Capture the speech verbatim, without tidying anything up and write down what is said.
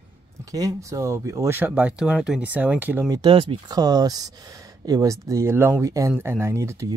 Okay, so we overshot by two hundred twenty-seven kilometers because it was the long weekend and I needed to use.